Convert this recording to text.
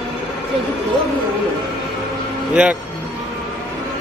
Yak.